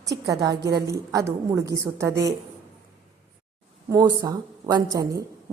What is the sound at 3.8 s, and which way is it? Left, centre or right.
A woman's voice, centre.